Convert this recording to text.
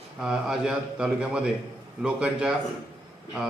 आज या तालुक्यामध्ये लोकांच्या.